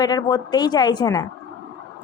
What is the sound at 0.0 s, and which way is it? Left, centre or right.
Speech, centre.